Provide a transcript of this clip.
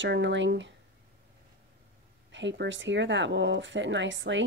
Journaling papers here that will fit nicely.